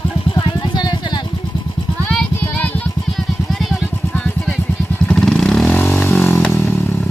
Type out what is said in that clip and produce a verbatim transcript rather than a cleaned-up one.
चलो चलो। हाँ, वैसे।